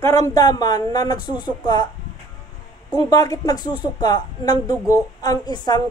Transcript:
Karamdaman na nagsusuka, kung bakit nagsusuka ng dugo ang isang